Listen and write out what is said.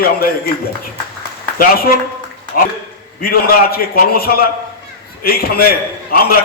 আমরা এগিয়ে যাচ্ছি। তাই আসুন, বীররা আজকে কর্মশালা, এইখানে আমরা।